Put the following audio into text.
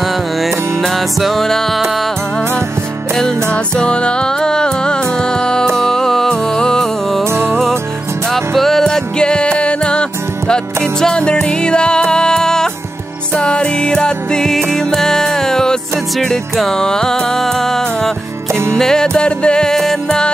इन्ना सोना, इन्ना सोना। टप लगे ना तत्की चांदनी दा, सारी राती मैं उस छिड़कावां, किन्ने दर्द।